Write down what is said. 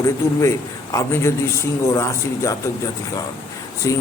তুলবে আপনি যদি সিংহ রাশির জাতক জাতিকা হন। সিংহ।